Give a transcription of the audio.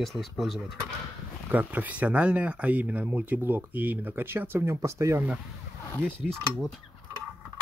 Кресло использовать как профессиональное, а именно мультиблок, и именно качаться в нем постоянно, есть риски вот.